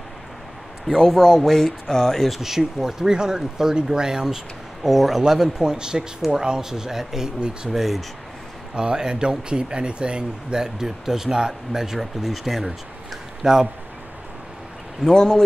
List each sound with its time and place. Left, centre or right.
0.8 s speech: centre
1.1 s speech: centre
7.3 s speech: centre
15.0 s speech: centre